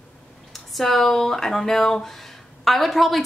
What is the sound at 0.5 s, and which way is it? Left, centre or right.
Speech, centre.